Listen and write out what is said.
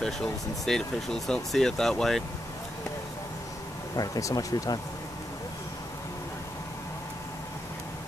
Officials and state officials don't see it that way. All right, thanks so much for your time.